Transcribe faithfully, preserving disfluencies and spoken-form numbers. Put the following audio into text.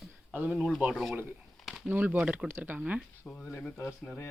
அதுவுமே நூல் பார்டர் உங்களுக்கு. நூல் பார்டர் கொடுத்துருக்காங்க. ஸோ அதுலேயுமே கலர்ஸ் நிறைய.